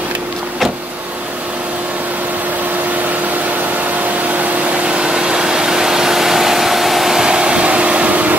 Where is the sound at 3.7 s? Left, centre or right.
Right.